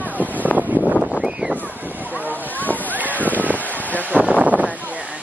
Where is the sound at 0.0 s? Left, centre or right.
Left.